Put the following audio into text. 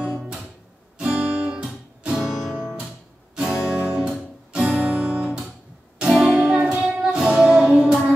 テレビ画面のヒロインは。